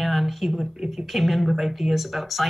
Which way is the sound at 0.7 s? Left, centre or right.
Centre.